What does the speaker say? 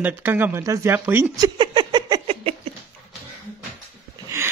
Napikanga mandazi hapo nje.